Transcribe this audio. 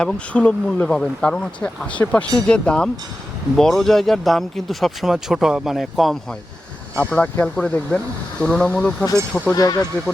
এবং সুলভ মূল্যে পাবেন। কারণ হচ্ছে আশেপাশে যে দাম, বড় জায়গার দাম কিন্তু সবসময় ছোট মানে কম হয়। আপনারা খেয়াল করে দেখবেন তুলনামূলকভাবে ছোট জায়গার যে কোনো।